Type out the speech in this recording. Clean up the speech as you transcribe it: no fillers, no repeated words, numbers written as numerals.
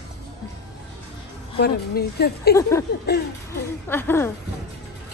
What a meager thing.